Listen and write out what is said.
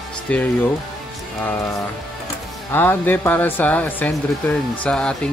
Stereo. Hindi, para sa send return sa ating